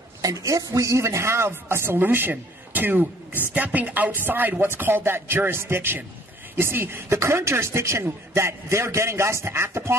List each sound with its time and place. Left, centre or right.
0.2 s speech: right
3.5 s music: right
4.3 s speech: right